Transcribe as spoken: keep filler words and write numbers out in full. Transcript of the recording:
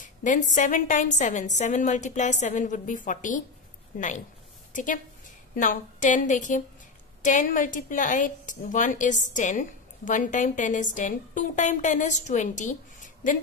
Then seven times seven, seven multiply seven would be forty nine. ठीक है, now ten देखिए, ten multiply one is ten, one time ten is ten, two time ten is twenty, then.